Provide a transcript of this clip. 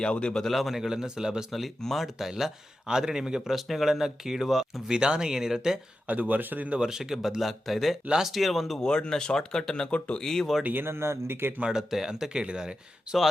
ಯಾವುದೇ ಬದಲಾವಣೆಗಳನ್ನು ಸಿಲೆಬಸ್ನಲ್ಲಿ ಮಾಡ್ತಾ ಇಲ್ಲ. ಆದರೆ ನಿಮಗೆ ಪ್ರಶ್ನೆಗಳನ್ನು ಕೇಳುವ ವಿಧಾನ ಏನಿರುತ್ತೆ, ಅದು ವರ್ಷದಿಂದ ವರ್ಷಕ್ಕೆ ಬದಲಾಗ್ತಾ ಇದೆ. ಲಾಸ್ಟ್ ಇಯರ್ ಒಂದು ವರ್ಡ್ನ ಶಾರ್ಟ್ ಕಟ್ ಅನ್ನು ಕೊಟ್ಟು ಈ ವರ್ಡ್ ಏನನ್ನ ಇಂಡಿಕೇಟ್ ಮಾಡುತ್ತೆ ಅಂತ ಕೇಳಿದ್ದಾರೆ. ಸೊ.